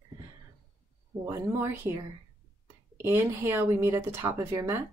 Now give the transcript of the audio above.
One more here. Inhale, we meet at the top of your mat.